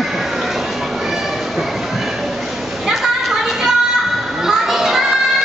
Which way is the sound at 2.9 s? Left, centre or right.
Centre.